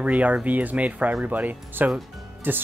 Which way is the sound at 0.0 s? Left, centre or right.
Right.